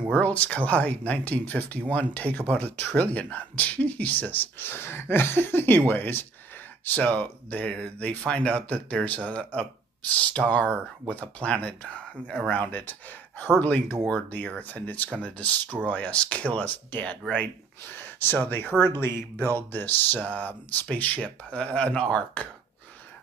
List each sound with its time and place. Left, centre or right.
0.1 s speech: left
13.6 s speech: left
19.3 s speech: left